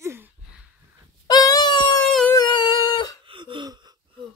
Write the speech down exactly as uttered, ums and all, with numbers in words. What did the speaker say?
Oh, yeah.